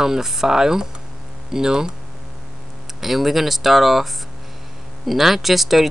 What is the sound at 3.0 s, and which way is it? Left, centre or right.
Speech, centre.